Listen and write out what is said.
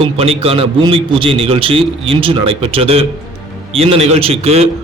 பணிக்கான பூமி பூஜை நிகழ்ச்சி இன்று நடைபெற்றது. இந்த நிகழ்ச்சிக்கு